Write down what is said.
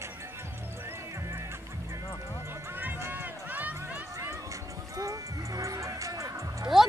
O.